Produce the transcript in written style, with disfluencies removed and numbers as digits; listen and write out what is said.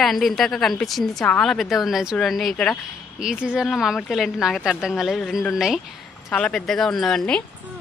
అండి ఇంతాక కనిపించింది, చాలా పెద్దగా ఉంది చూడండి. ఇక్కడ ఈ సీజన్లో మామిడికాయలు ఏంటో నాకైతే అర్థం కాలేదు. రెండు ఉన్నాయి, చాలా పెద్దగా ఉన్నవండి.